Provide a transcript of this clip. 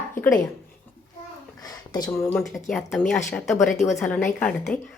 इकडे या. त्याच्यामुळे म्हटलं की आता मी अशा आता बरेच दिवस झालं नाही काढत आहे.